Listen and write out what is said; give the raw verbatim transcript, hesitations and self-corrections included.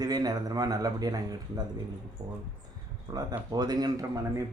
இதுவே நிரந்தரமாக நல்லபடியாக நாங்கள் இருந்தால் அதுவே எங்களுக்கு போதும். அவ்வளோதான், போதுங்கன்ற மனமே.